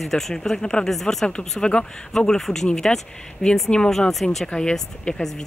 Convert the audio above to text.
Widoczność, bo tak naprawdę z dworca autobusowego w ogóle Fuji nie widać, więc nie można ocenić, jaka jest widoczność.